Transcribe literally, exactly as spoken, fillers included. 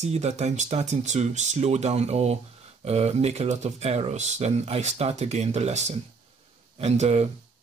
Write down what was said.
See that I'm starting to slow down or uh, make a lot of errors, then I start again the lesson. And uh,